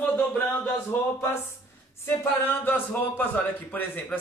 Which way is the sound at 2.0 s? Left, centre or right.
Left.